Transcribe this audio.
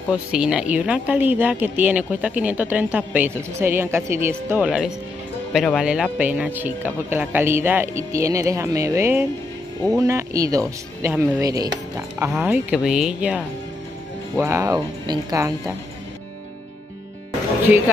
Cocina y una calidad que tiene, cuesta 530 pesos, eso serían casi 10 dólares, pero vale la pena, chica, porque la calidad, y tiene, déjame ver, una y dos, déjame ver esta. Ay, qué bella. Wow, me encanta. Chica,